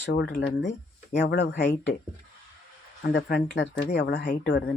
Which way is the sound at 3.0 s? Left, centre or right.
Left.